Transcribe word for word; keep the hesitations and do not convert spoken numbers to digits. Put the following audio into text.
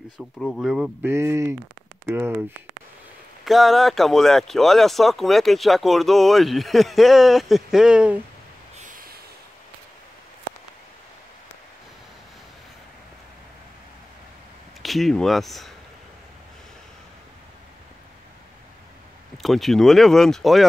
Isso é um problema bem grave. Caraca, moleque, olha só como é que a gente acordou hoje. Que massa. Continua nevando. Olha.